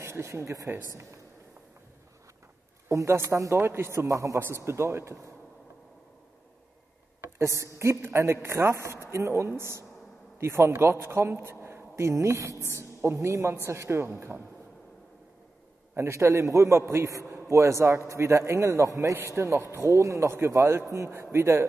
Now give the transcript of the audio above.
Gefäßen. Um das dann deutlich zu machen, was es bedeutet. Es gibt eine Kraft in uns, die von Gott kommt, die nichts und niemand zerstören kann. Eine Stelle im Römerbrief, wo er sagt, weder Engel noch Mächte, noch Thronen noch Gewalten, weder